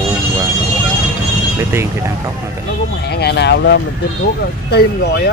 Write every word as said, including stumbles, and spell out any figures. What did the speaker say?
Và Lý Tiên thì đang khóc nè cả nhà. Nó cũng hẹn ngày nào lên mình tiêm thuốc, tiêm rồi á.